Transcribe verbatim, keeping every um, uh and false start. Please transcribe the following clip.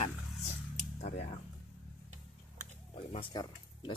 Ntar ya. Pakai masker. Udah.